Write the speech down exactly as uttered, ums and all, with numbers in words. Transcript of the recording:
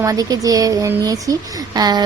তোমাদেরকে যে নিয়েছি।